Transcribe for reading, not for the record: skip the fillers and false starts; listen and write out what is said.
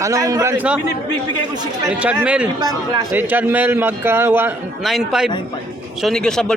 Anong branch, no? Binibigay ko 6 Richard Mille. Ibang klase. Richard Mille magka 9.5. So negotiable.